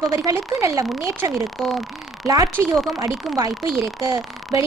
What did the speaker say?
நல்ல முன்னேற்றம் இருக்கும். லாட்ரி யோகம் அடிக்கும் வாய்ப்பு இருக்கு.